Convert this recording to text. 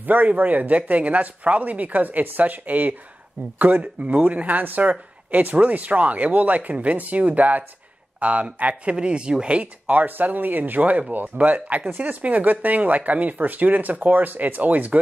Very, very addicting, and that's probably because it's such a good mood enhancer. It's really strong. It will like convince you that activities you hate are suddenly enjoyable. But I can see this being a good thing. Like, I mean, for students, of course, it's always good.